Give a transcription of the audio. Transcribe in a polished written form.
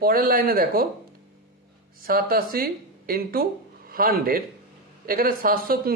পরের লাইনে দেখো 87 ইন্টু 100, এখানে 700।